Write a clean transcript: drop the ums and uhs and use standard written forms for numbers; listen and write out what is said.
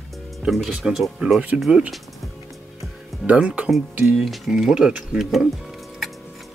Damit das Ganze auch beleuchtet wird. Dann kommt die Mutter drüber.